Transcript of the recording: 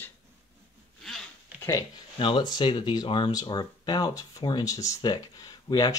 Okay, now let's say that these arms are about 4 inches thick. We actually